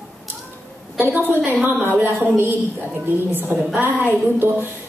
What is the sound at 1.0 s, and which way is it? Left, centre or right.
A woman's voice, right.